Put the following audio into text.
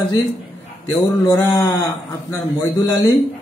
আজিজ, তেওঁৰ ল'ৰা আপোনাৰ মইদুল আলী।